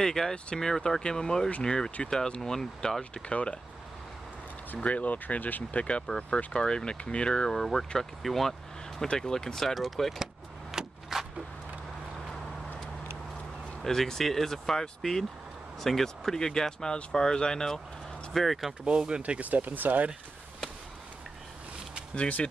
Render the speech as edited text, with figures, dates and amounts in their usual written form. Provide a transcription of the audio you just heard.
Hey guys, Tim here with RKM Motors, and here we have a 2001 Dodge Dakota. It's a great little transition pickup or a first car, even a commuter or a work truck if you want. I'm gonna take a look inside real quick. As you can see, it is a 5-speed. This thing gets pretty good gas mileage as far as I know. It's very comfortable. We're gonna take a step inside. As you can see, it